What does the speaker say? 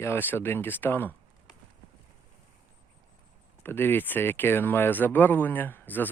Я ось один дістану. Подивіться, яке він має забарвлення.